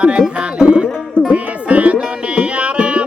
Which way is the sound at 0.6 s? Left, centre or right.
Right.